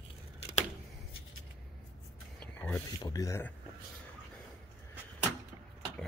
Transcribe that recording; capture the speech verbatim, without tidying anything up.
I don't know why people do that.